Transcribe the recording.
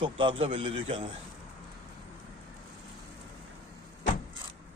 Çok daha güzel belli ediyor kendini.